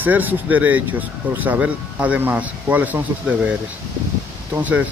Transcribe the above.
Sus derechos, pero saber además cuáles son sus deberes. Entonces,